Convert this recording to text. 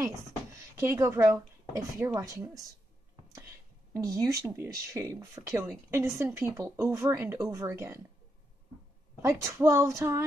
Katie GoPro, if you're watching this, you should be ashamed for killing innocent people over and over again. Like 12 times.